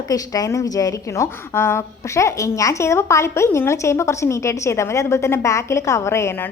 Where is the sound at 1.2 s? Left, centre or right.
Left.